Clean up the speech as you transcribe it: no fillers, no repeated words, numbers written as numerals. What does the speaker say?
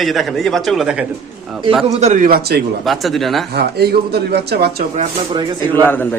এই যে দেখেন, এই যে বাচ্চাগুলো দেখাই দেন, এই কবুতরের বাচ্চা এগুলো। বাচ্চা দুইটা না? হ্যাঁ, এই কবুতরের বাচ্চা, বাচ্চা প্রায় আপনার পরে গেছে। এগুলো আর দেন ভাই।